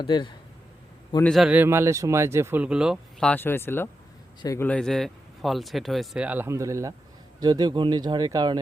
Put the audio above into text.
আমাদের ঘূর্ণিঝড় রেমালের সময় যে ফুলগুলো ফ্লাশ হয়েছিল সেগুলো এই যে ফল সেট হয়েছে আলহামদুলিল্লাহ। যদিও ঘূর্ণিঝড়ের কারণে।